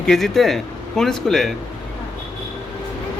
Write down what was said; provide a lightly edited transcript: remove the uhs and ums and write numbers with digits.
কেজিতে? কোন স্কুলে?